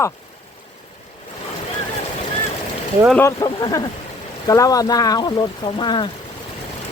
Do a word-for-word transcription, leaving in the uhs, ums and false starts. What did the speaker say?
เออรถเข้ามา ก็แล้วว่าหนาวรถเข้ามา